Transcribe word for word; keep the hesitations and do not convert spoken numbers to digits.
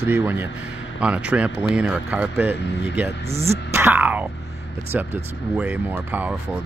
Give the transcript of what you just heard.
When you're on a trampoline or a carpet and you get zzz, pow, except it's way more powerful.